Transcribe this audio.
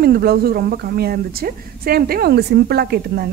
இந்த ப்ளவுஸுக்கு ரொம்ப கம்மியாக இருந்துச்சு. சேம் டைம் அவங்க சிம்பிளாக கேட்டிருந்தாங்க.